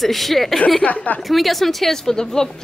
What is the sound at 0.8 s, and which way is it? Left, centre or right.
Speech, left.